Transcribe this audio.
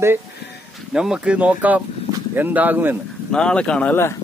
നമുക്ക് നോക്കാം എന്താകുമെന്ന്. നാളെ കാണാം അല്ലേ?